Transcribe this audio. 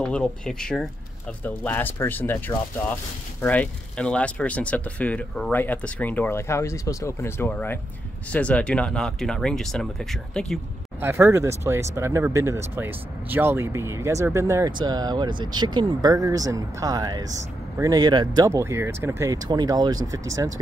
A little picture of the last person that dropped off, right? And the last person set the food right at the screen door. Like, how is he supposed to open his door, right? It says, do not knock, do not ring, just send him a picture. Thank you. I've heard of this place, but I've never been to this place. Jollibee. You guys ever been there? It's, what is it? Chicken burgers and pies. We're gonna get a double here. It's gonna pay $20.50.